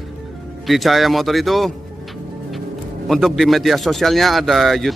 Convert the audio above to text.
Di Cahaya Motor itu untuk di media sosialnya ada.